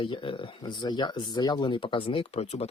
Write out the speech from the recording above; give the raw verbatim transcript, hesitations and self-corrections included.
заявлений показник про цю батарею.